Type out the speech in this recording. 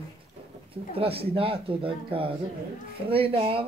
trascinato dal carro, frenava.